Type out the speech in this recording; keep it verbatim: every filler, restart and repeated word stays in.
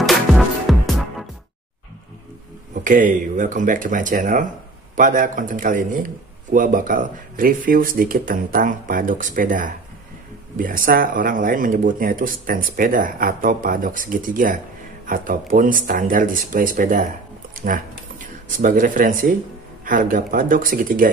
Oke, welcome back to my channel. Pada konten kali ini, gua bakal review sedikit tentang padok sepeda. Biasa orang lain menyebutnya itu stand sepeda atau padok segitiga ataupun standar display sepeda. Nah, sebagai referensi, harga padok segitiga.